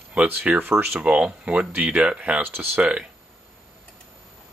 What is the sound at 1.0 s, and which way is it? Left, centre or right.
Speech, right.